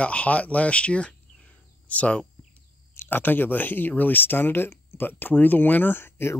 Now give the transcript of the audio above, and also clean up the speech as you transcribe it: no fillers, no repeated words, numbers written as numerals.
Got hot last year, so I think the heat really stunted it, but through the winter, it